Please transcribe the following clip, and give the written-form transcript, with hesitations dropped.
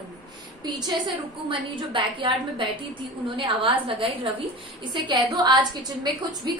पीछे से रुक्कुमनी जो बैकयार्ड में बैठी थी, उन्होंने आवाज लगाई, रवि इसे कह दो आज किचन में कुछ भी।